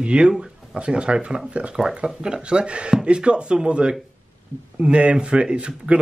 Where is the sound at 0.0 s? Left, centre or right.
Right.